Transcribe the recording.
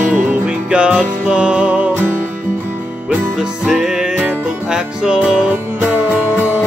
Doing God's love with the simple acts of love.